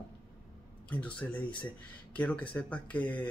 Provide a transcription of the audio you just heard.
Entonces le dice, quiero que sepas que